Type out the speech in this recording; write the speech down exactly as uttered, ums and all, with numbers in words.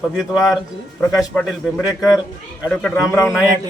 पबितवार, Prakash Patil बेंबरेकर, advocate Ramrao Naik.